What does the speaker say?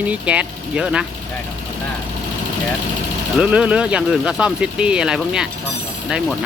นี่แจ๊สเยอะนะ ใช่ครับฮอนด้าแจ๊ส หรืออย่างอื่นก็ซ่อมซิตี้อะไรพวกเนี้ย ซ่อมครับ ได้หมดนะ